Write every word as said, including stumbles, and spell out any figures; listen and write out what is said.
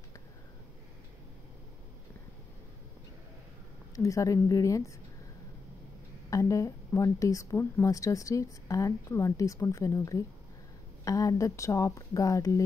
These are ingredients, and a one teaspoon mustard seeds and one teaspoon fenugreek. Add the chopped garlic.